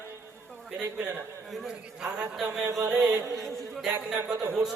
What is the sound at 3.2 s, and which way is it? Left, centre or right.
Speech, right.